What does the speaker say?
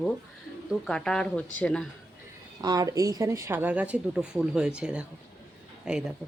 তো কাটা আর হচ্ছে না। আর এইখানে সাদা গাছে দুটো ফুল হয়েছে, দেখো, এই দেখো।